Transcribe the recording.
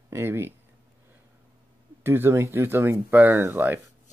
Maybe do something better in his life.